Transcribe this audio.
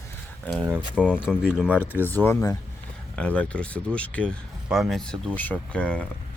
По автомобілю мертві зони, електросидушки, пам'ять сидушок.